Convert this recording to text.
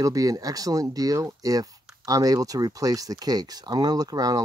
It'll be an excellent deal if I'm able to replace the cakes. I'm going to look around.